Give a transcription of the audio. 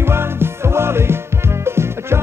Wants a Wally.